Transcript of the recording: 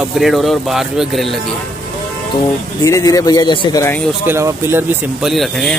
Upgrade हो रहा है और बाहर जो है ग्रिल लगी है। तो धीरे धीरे भैया जैसे कराएंगे। उसके अलावा पिलर भी सिंपल ही रखेंगे।